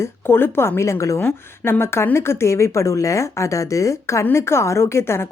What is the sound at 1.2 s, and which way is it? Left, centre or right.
Speech, left.